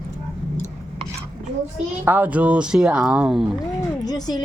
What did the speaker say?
Juicy. Ah, juicy. Juicy.